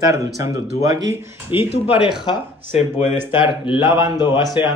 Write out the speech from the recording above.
Estar duchando tú aquí y tu pareja se puede estar lavando o aseando.